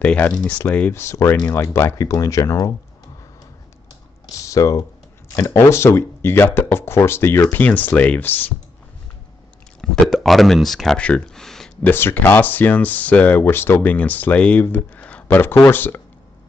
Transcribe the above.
They had any slaves or any like black people in general. So, and also you got, of course, the European slaves that the Ottomans captured. The Circassians were still being enslaved, but of course,